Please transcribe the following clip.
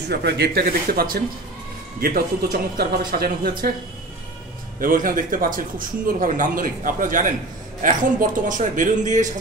আপনারা গেটটাকে দেখতে পাচ্ছেন, গেটটা অত্যন্ত চমৎকারভাবে সাজানো হয়েছে এবং এখানে দেখতে পাচ্ছেন খুব সুন্দরভাবে নান্দনিক। আপনারা জানেন এখন বর্তমান সময় বেলুন দিয়ে।